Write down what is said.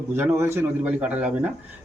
বোঝানো হয়েছে নদীর বালি কাটা যাবে না।